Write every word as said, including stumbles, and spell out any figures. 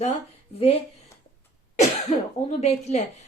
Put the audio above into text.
Ve onu bekle.